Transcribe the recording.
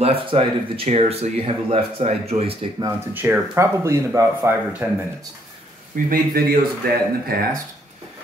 Left side of the chair, so you have a left side joystick mounted chair, probably in about 5 or 10 minutes. We've made videos of that in the past.